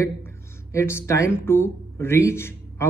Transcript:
It's time to reach.